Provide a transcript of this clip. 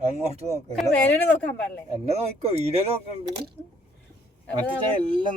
അങ്ങോട്ട് നോക്കാം. മേലുവിനെ നോക്കാൻ പാടില്ലേ? എന്നെ നോക്കോ, വീഡിയോ നോക്കണ്ട്. മറ്റേ എല്ലാം.